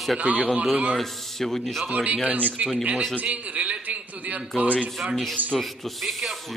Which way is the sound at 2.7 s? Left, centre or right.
Right.